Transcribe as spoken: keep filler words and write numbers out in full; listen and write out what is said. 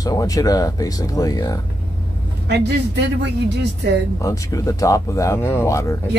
So I want you to basically uh, I just did what you just did. Unscrew the top of that No. water.